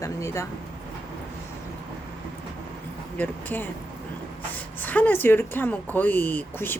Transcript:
답니다. 이렇게 산에서 이렇게 하면 거의 90.